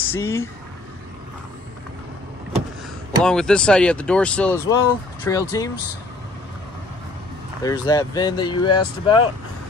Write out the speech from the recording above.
Along with this side, you have the door sill as well, Trail Teams. There's that VIN that you asked about.